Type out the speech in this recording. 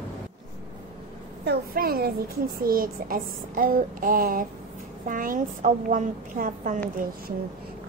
So friends, as you can see, it's SOF, Science of One Foundation.